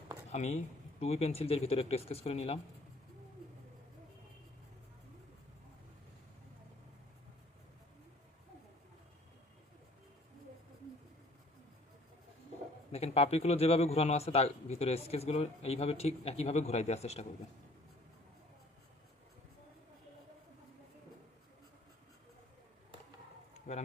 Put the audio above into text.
আমি 2B pencil দিয়ে ভিতরে একটা স্কেচ করে নিলাম। দেখেন পাপড়িগুলো যেভাবে ঘোরানো আছে তার ভিতরে স্কেচগুলো এইভাবে ঠিক একইভাবে ঘোরাই দেওয়ার চেষ্টা করবেন। এবার।